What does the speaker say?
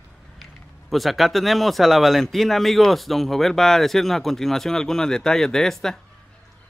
Pues acá tenemos a la Valentina, amigos. Don Jovel va a decirnos a continuación algunos detalles de esta.